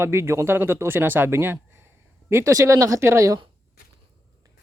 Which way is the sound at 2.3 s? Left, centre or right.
Right.